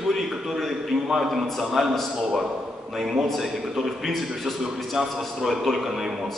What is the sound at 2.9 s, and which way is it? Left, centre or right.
A man's voice, centre.